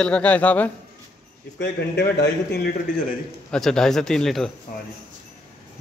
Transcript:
का क्या हिसाब है? इसका एक घंटे में 2.5 से 3 लीटर डीजल है जी। अच्छा, 2.5 से 3 लीटर। हाँ जी।